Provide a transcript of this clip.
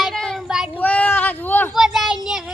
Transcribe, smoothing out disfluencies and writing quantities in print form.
ઓય, આ જુઓ. ઉપર જાય.